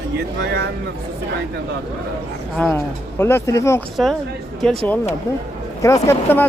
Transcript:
Yetmaganini xususiy bankdan tortib beramiz. Ha, xullas telefon qilsa kelishib olinadi. Kraska bitta.